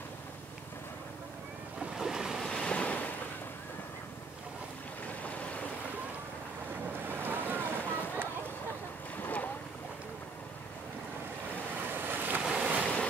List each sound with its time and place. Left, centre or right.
1.8 s waves: centre
2.4 s waves: centre
5.2 s boat: left
7.1 s boat: right
7.8 s a sound: left
9.2 s boat: left
11.7 s waves: right
12.4 s boat: centre
12.8 s waves: left